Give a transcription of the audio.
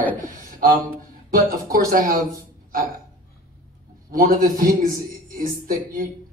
But of course I have, one of the things is that you.